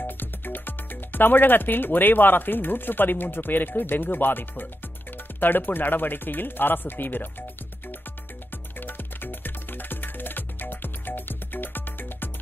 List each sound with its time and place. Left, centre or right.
0.0 s speech: left
8.7 s music: left